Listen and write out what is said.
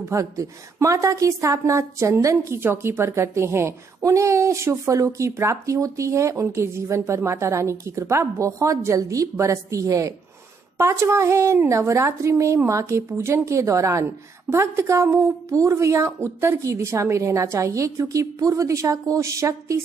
भक्त माता की स्थापना चंदन की चौकी पर करते हैं, उन्हें शुभ फलों की प्राप्ति होती है। उनके जीवन पर माता रानी की कृपा बहुत जल्दी बरसती है। पांचवा है, नवरात्रि में माँ के पूजन के दौरान भक्त का मुंह पूर्व या उत्तर की दिशा में रहना चाहिए, क्योंकि पूर्व दिशा को शक्ति।